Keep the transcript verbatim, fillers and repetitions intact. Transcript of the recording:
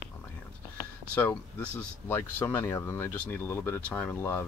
On my hands. So this is like so many of them, they just need a little bit of time and love.